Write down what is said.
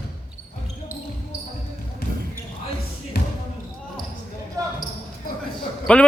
빨리.